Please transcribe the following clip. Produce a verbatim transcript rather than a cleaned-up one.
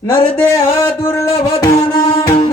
नरदेह दुर्लभ दाना.